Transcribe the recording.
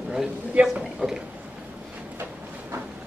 Right? Yep. Okay.